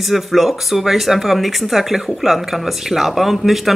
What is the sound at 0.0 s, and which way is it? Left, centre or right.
Speech, centre.